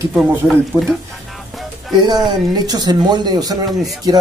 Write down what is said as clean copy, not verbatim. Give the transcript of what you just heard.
Aquí podemos ver el puente. Eran hechos en molde, o sea, no eran ni siquiera